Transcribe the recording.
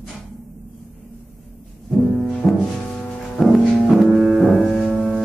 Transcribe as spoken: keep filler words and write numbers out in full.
(no speech)